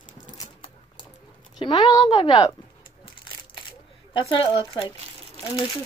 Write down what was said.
She might not look like that. That's what it looks like. And this is